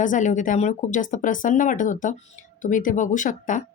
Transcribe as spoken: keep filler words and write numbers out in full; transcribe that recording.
झाले होते, त्यामुळे खूप जास्त प्रसन्न वाटत होतं. तुम्ही इथे बघू शकता.